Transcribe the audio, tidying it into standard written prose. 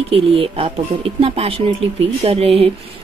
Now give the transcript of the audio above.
के लिए आप अगर इतना पैशनेटली फील कर रहे हैं।